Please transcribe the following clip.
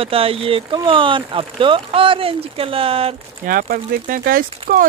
बताइए, come on. अब तो ऑरेंज कलर। यहाँ पर देखते हैं गाइस कौन।